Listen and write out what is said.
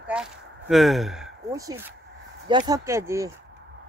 예. 56개지.